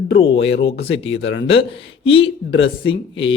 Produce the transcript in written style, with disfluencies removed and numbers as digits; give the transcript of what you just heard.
ഡ്രോയറും ഒക്കെ സെറ്റ് ചെയ്തിട്ടുണ്ട്. ഈ ഡ്രസ്സിങ്.